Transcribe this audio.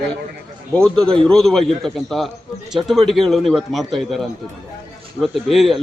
ಬೌದ್ಧದ ವಿರೋಧವಾಗಿರ್ತಕ್ಕಂಥ ಚಟುವಟಿಕೆಗಳನ್ನು ಇವತ್ತು ಮಾಡ್ತಾ ಇದ್ದಾರೆ ಅಂತ ಇವತ್ತು ಬೇರೆ.